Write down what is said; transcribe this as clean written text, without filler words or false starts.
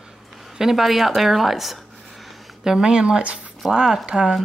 If anybody out there likes, their man likes fly tying.